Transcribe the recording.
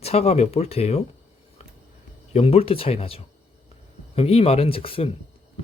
차가 몇 볼트예요? 0볼트 차이 나죠. 그럼 이 말은 즉슨